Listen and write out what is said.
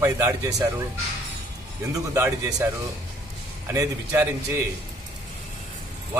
పై దాడి చేశారు, ఎందుకు దాడి చేశారు అనేది విచారించి.